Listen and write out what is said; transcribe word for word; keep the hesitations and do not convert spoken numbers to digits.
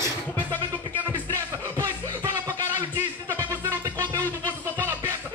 Tipo, pensamento pequeno me estressa. Pois fala pra caralho de estressa, mas você não tem conteúdo, você só fala peça.